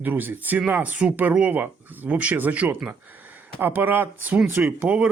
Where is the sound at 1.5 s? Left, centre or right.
Right.